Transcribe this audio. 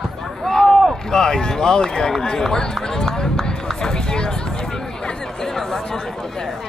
God, he's lollygagging too.